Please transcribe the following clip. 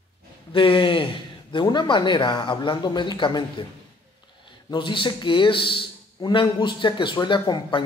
De una manera, hablando médicamente, nos dice que es una angustia que suele acompañar.